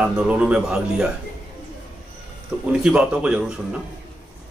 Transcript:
आंदोलनों में भाग लिया है, तो उनकी बातों को जरूर सुनना।